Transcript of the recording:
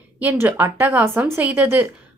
என்று அட்டகாசம் செய்தது.